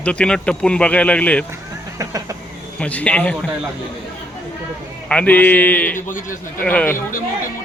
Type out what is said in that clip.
पद्धतीनं टपून बघायला लागलेत म्हणजे. गोटायला लागलेले. आणि कधी बघितलेच नाही त्यांना वाटतं एवढे मोठे.